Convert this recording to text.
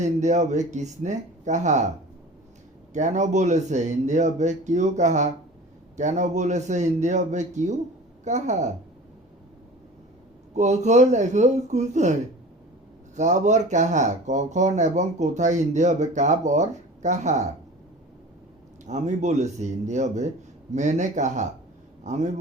হিন্দি হবে কিসনে কাহা। কেন বলেছে হিন্দি হবে কিউ কাহা। কেন বলেছে হিন্দি হবে কিউ কাহা। কখন, এখন, কোথায়? কাব और কাহা। কখন এবং কোথায় হিন্দি হবে কাব और কাহা। আমি বলেছি হিন্দি হবে মেনে কাহা। আমি।